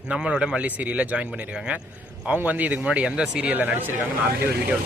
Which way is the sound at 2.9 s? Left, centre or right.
Centre.